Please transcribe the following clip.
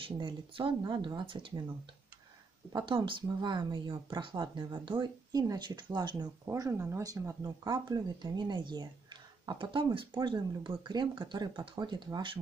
Лицо на 20 минут. Потом смываем ее прохладной водой и на чуть влажную кожу наносим одну каплю витамина Е. А потом используем любой крем, который подходит вашему.